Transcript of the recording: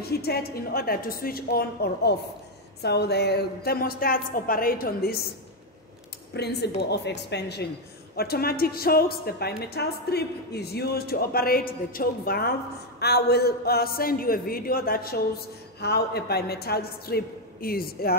Heated in order to switch on or off. So the thermostats operate on this principle of expansion. Automatic chokes, the bimetal strip is used to operate the choke valve. I will send you a video that shows how a bimetal strip is